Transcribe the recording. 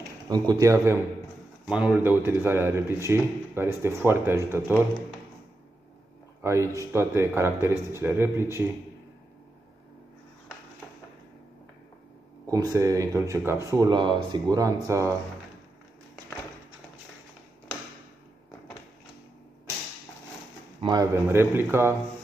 În cutie avem manualul de utilizare a replicii, care este foarte ajutător. Aici toate caracteristicile replicii, cum se introduce capsula, siguranța. Mai avem replica.